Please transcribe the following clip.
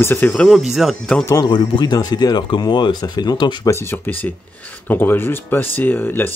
Mais ça fait vraiment bizarre d'entendre le bruit d'un CD alors que moi, ça fait longtemps que je suis passé sur PC. Donc on va juste passer la